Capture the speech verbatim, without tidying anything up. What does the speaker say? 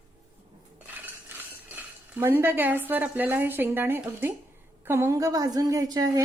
मंद गॅसवर आपल्याला हे शेंगदाणे अगदी खमंग भाजून घ्यायचे आहे.